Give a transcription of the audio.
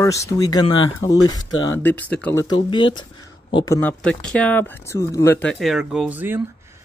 First we're gonna lift the dipstick a little bit, open up the cap to let the air goes in.